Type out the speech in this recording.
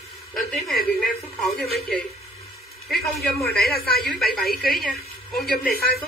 Lên tiếp hàng Việt Nam xuất khẩu nha mấy chị. Cái con zoom hồi nãy là size dưới 77 kg nha. Con zoom này size số.